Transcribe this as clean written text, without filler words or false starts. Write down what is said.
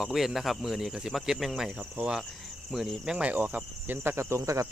อกเวรนะครับ มื้อนี้ก็สิมาเก็บแมงไม้ครับ เพราะว่ามื้อนี้แมงไม้ออกครับ เห็นตั๊กกะตงตั๊กกะแ